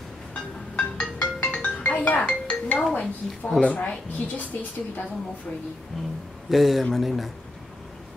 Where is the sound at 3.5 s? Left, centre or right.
Left.